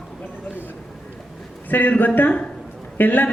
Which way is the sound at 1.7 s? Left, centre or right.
Left.